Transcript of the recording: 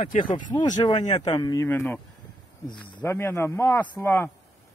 Техобслуживание, там именно замена масла.